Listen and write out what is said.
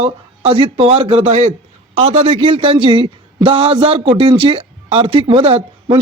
अजित पवार करत आहेत. आता देखील त्यांची 10,000 कोटींची आर्थिक मदत म्हणजे.